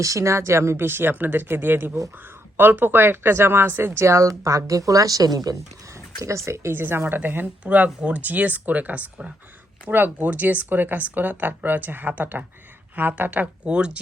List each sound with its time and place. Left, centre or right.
0.0 s speech: right
6.2 s speech: right
7.6 s speech: right